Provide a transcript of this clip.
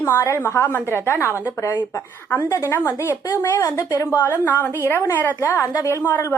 மாறல் மகாமந்திரத்தை நான் வந்து பிரயோகிப்பேன். அந்த தினம் வந்து எப்பயுமே வந்து பெரும்பாலும் நான் வந்து இரவு நேரத்தில் அந்த வேல்மாறல்.